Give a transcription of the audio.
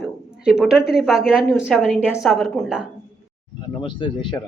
Reporter Dilip Vaghela, News 7 India, Savarkundla. Namaste, Jay Shri.